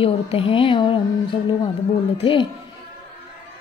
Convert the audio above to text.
औरतें हैं और हम सब लोग वहाँ पे बोल रहे थे।